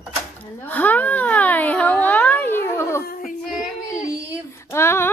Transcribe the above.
Hi, how are you? Here we live.